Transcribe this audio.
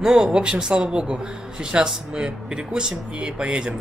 Ну, в общем, слава богу, сейчас мы перекусим и поедем.